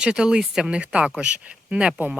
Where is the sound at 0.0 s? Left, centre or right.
Centre.